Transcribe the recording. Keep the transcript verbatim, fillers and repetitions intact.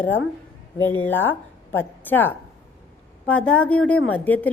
നിറം വെള്ള, പച്ച. പതാകയുടെ മധ്യത്തിൽ.